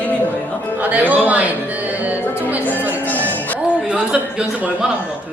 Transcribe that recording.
이름이 뭐예요? 아, Nevermind. 서총의 전설이죠. 연습 얼마나 한 것 같아요?